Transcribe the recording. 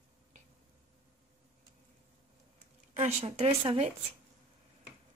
Așa, trebuie să aveți.